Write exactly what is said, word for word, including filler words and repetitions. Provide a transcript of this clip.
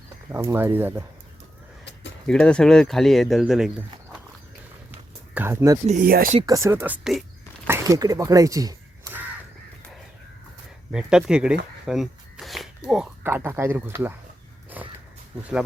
काम भारी झालं. इकडे तर सगळं खाली आहे, दलदल एकदम. खाजनातली ही अशी कसरत असते खेकडे पकडायची. भेटतात खेकडे, पण ओ काटा काहीतरी घुसला घुसला.